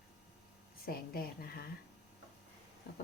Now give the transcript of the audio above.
แสงแดดนะคะ แล้วก็